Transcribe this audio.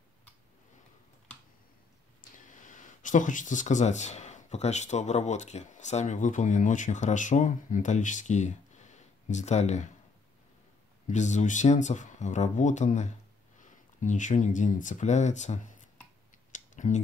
Что хочется сказать по качеству обработки. Сами выполнены очень хорошо, металлические детали без заусенцев, обработаны, ничего нигде не цепляется.